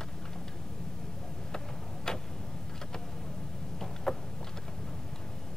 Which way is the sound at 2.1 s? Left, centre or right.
Centre.